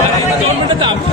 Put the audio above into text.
गव्हर्नमेंटच.